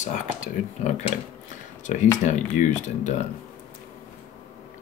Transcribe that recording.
Suck, dude. Okay. So he's now used and done.